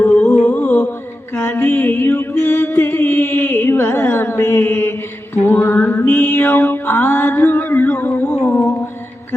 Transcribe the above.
கலியுக தெய்வமே புண்ணியம் அருளும்.